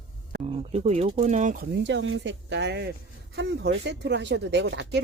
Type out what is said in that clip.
그리고 요거는 검정 색깔 한 벌 세트로 하셔도 되고 낱개로.